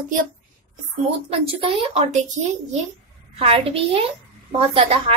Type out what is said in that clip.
ही अब स्मूथ बन चुका है और देखिए ये हार्ड भी है, बहुत ज्यादा हार्ड।